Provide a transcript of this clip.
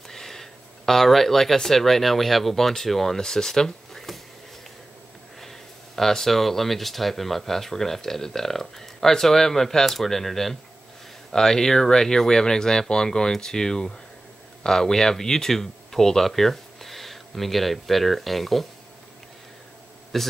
Right, like I said, right now we have Ubuntu on the system. So let me just type in my password. We're going to have to edit that out. Alright, so I have my password entered in. Right here, we have an example. We have YouTube pulled up here. Let me get a better angle. This